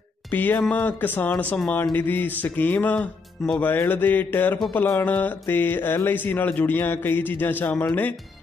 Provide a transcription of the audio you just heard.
PM Kisan Samman Nidhi scheme, mobile دے tariff plan تے LIC نال جڑیاں کئی چیزاں شامل نیں۔